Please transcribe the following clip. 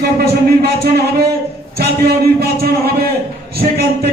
Corporation নির্বাচন হবে, জাতীয় নির্বাচন হবে, সেখান থেকে।